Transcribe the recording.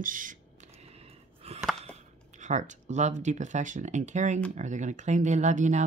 Heart, love, deep affection, and caring. Are they going to claim they love you now?